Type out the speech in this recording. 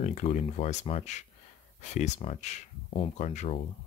Including voice match, face match, home control,